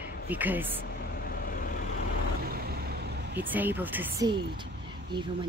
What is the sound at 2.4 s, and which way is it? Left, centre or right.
Vehicle, right.